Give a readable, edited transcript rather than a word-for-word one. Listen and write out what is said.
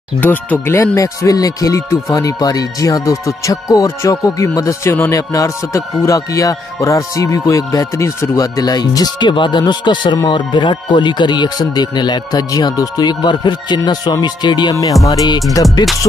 दोस्तों Glenn Maxwell ने खेली तूफानी पारी। जी हां दोस्तों, छक्कों और चौकों की मदद से उन्होंने अपना अर्धशतक पूरा किया और आरसीबी को एक बेहतरीन शुरुआत दिलाई, जिसके बाद अनुष्का शर्मा और विराट कोहली का रिएक्शन देखने लायक था। जी हां दोस्तों, एक बार फिर चिन्नास्वामी स्टेडियम में हमारे the big show.